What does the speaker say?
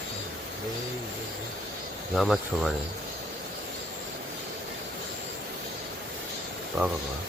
이게 아마추어만의 빠가가.